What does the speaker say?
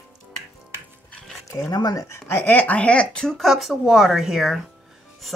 Okay, and I had 2 cups of water here. So